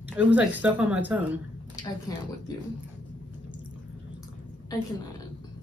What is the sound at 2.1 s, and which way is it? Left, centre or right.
Speech, centre.